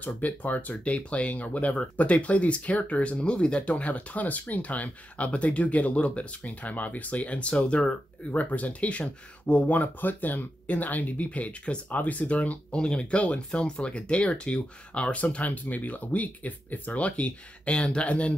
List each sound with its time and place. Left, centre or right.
0.0 s speech: left